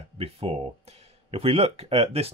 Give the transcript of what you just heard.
before. If we look at this